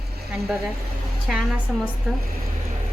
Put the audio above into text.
आणि बघा, छान असं मस्त.